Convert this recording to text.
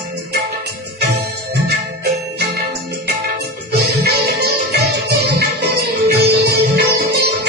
(no speech)